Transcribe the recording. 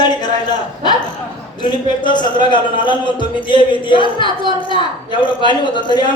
गाडी करायला. हा? जुनी पेटचा सदरा घालून आला आणि म्हणतो मी देव आहे, देव. चोरटा चोरटा. एवढं पाणी होतं तरी.